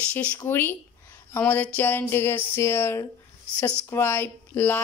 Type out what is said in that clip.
শেষ করি। আমাদের চ্যানেলটিকে share, subscribe, like.